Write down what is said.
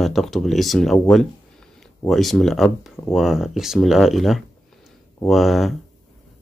تكتب الاسم الأول واسم الأب واسم العائلة.